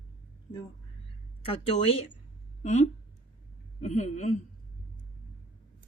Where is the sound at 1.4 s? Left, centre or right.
Left.